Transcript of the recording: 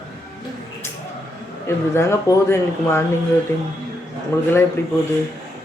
இப்படி தாங்க போகுது எங்களுக்கு மார்னிங் ரொட்டீன். உங்களுக்கெல்லாம் எப்படி போகுது?